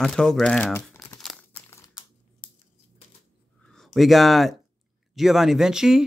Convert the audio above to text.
Autograph. We got Giovanni Vinci.